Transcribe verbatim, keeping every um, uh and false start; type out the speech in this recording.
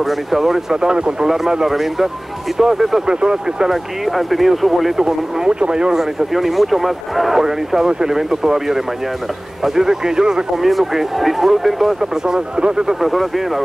Organizadores trataban de controlar más la reventa y todas estas personas que están aquí han tenido su boleto con mucho mayor organización y mucho más organizado es el evento todavía de mañana. Así es de que yo les recomiendo que disfruten. Todas estas personas, todas estas personas vienen a